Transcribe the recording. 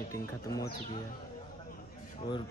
Meeting ख़त्म हो चुकी है और।